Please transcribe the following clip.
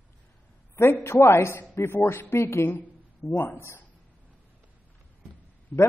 Think twice before speaking once.